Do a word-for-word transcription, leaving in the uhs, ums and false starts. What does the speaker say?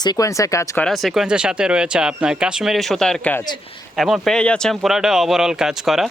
সিকোয়েন্সে কাজ করা, সিকোয়েন্সের সাথে রয়েছে আপনার কাশ্মীরি সুতার কাজ এবং পেয়ে যাচ্ছেন পুরাটা ওভারঅল কাজ করা।